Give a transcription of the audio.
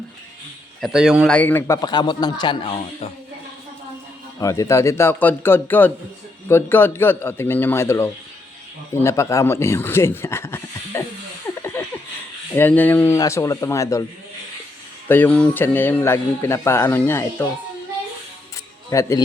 Ito yung laging nagpapakamot ng tiyan. Oh, ito. Oh, dito, dito. Kod, kod, kod. Kod, kod, kod. Oh, tingnan niyo mga idol, oh. Pinapakamot niya yung tiyan niya. Ayan yan yung aso ko na ito mga idol. Ito yung tiyan niya, yung laging pinapaano niya. Ito. Kahit.